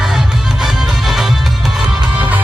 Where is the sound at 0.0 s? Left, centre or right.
Centre.